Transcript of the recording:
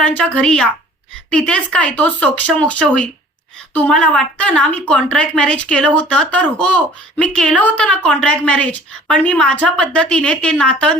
घरी या, तिथेच काय तो सोक्षमोक्ष होईल. तुम्हाला वाटतं ना मी कॉन्ट्रॅक्ट मॅरेज केलं होतं, तर हो, मी केलं होतं ना कॉन्ट्रॅक्ट मॅरेज, पण मी माझ्या पद्धतीने ते नातं.